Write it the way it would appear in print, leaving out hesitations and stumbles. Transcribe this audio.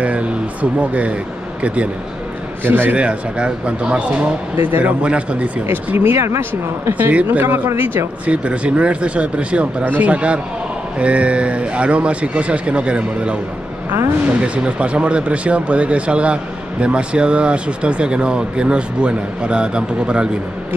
El zumo que tiene, que es la idea, sacar cuanto más zumo, pero en buenas condiciones. Exprimir al máximo, sí, nunca mejor dicho. Sí, pero sin un exceso de presión, para no sacar aromas y cosas que no queremos de la uva. Porque si nos pasamos de presión puede que salga demasiada sustancia que no es buena tampoco para el vino.